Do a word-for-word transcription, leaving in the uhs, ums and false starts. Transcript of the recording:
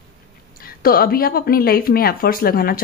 तो अभी आप अपनी लाइफ में एफर्ट्स लगाना।